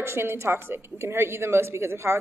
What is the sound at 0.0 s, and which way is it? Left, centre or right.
A woman's voice, right.